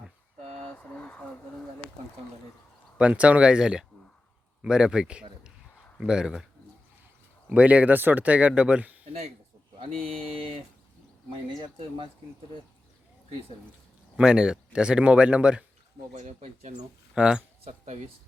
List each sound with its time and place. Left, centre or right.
0.8 s a sound: left
3.0 s speech: right
7.5 s speech: right
14.2 s speech: centre
17.2 s speech: centre